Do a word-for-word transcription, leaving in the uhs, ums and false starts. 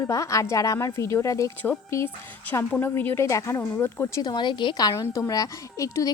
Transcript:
আর যারা আমার ভিডিওটা দেখছো, প্লিজ সম্পূর্ণ ভিডিওটাই দেখার অনুরোধ করছি তোমাদেরকে, কারণ তোমরা একটু।